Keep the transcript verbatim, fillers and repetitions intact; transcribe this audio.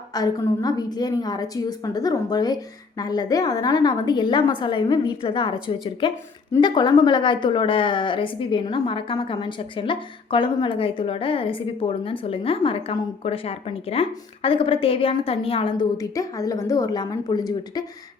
இருக்கணும்னா வீட்லேயே நீங்கள் அரைச்சி யூஸ் பண்ணுறது ரொம்பவே நல்லது. அதனால் நான் வந்து எல்லா மசாலாவுமே வீட்டில் தான் அரைச்சி வச்சுருக்கேன். இந்த குழம்பு மிளகாய்த்தூளோட ரெசிபி வேணும்னா மறக்காமல் கமெண்ட் செக்ஷனில் குழம்பு மிளகாய்த்தூளோட ரெசிபி போடுங்கன்னு சொல்லுங்கள். மறக்காமல் உங்கள் கூட ஷேர் பண்ணிக்கிறேன். அதுக்கப்புறம் தேவையான தண்ணியை அளந்து ஊற்றிட்டு அதில் வந்து ஒரு லெமன் புழிஞ்சு விட்டுட்டு.